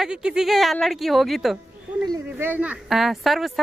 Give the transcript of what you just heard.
कि किसी के यहाँ लड़की होगी तो। कुंडली भी भेजना। सर्व।